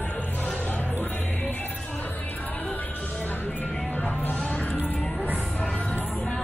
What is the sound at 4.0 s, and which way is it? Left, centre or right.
Music, left.